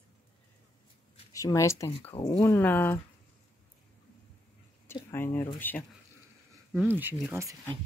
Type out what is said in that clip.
Și mai este încă una. Ce faină roșie. Și miroase fain.